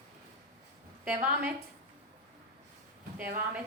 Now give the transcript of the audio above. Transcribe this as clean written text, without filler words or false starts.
Devam et. Devam et.